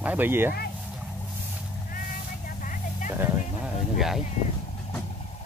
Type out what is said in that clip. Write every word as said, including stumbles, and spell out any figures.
Máy bị gì á? Trời ơi, má ơi, nó gãy.